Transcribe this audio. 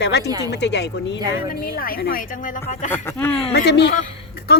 แต่ว่าจริง ๆ มันจะใหญ่กว่านี้นะ มันมีหลายหอยจังเลยละคะอาจารย์ มันจะมีก็